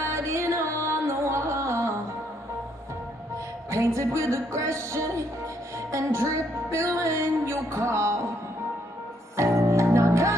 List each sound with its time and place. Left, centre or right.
0.0 s music: right
3.7 s music: right
9.4 s music: right